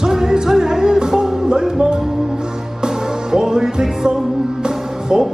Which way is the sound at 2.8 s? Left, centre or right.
Right.